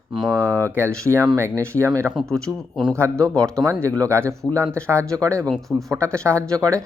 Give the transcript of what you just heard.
Calcium, magnesium, এরকম প্রচুর অনুখাদ্য বর্তমান, যেগুলো গাছে ফুল আনতে সাহায্য করে এবং ফুল ফোটাতে সাহায্য করে।